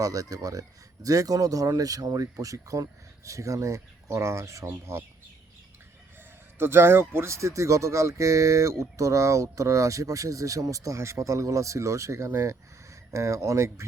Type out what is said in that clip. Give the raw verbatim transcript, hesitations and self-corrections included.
যাইতে পারে, যে কোনো ধরনের সামরিক প্রশিক্ষণ সেখানে করা সম্ভব। তো যাই হোক, পরিস্থিতি গতকালকে উত্তরা, উত্তরার আশেপাশে যে সমস্ত হাসপাতালগুলো ছিল সেখানে অনেক।